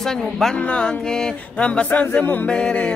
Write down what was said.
Sanyu bannange nga mbasanze mu mbeera.